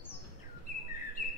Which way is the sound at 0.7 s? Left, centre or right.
Left.